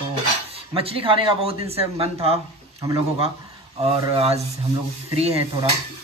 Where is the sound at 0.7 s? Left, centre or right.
Centre.